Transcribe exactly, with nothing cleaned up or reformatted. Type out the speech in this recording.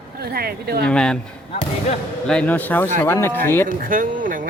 เออถ่ายวิดีโอ แมน ไดโนเสาร์สวรรณเขต ครึ่งๆหนัง.